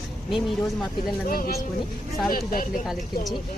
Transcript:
మేము ఈరోజు మా పిల్లలందరినీ తీసుకొని సావిత్రిబాయి పూలే కాలేజీకి వచ్చి.